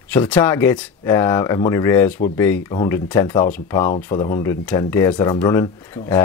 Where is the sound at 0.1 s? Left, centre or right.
Centre.